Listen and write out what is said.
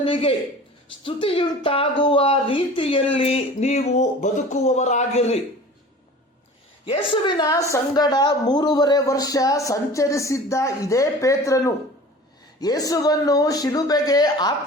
ಸ್ತುತಿಯುಂಟಾಗುವ ರೀತಿಯಲ್ಲಿ ನೀವು ಬದುಕುವವರಾಗಿರಿ. ಯೇಸುವಿನ ಸಂಗಡ 3.5 ವರ್ಷ ಸಂಚರಿಸಿದ್ದ ಇದೇ ಪೇತ್ರನು ಯೇಸುವನ್ನು ಶಿಲುಬೆಗೆ.